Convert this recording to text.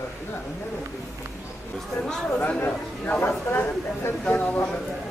Gösterir.